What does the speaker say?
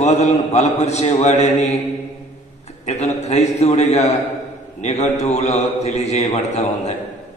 బోధలను బలపరిచేవాడని ఇతను క్రైస్తవుడిగా నిఘంటువులో తెలియజేయబడతా ఉంది.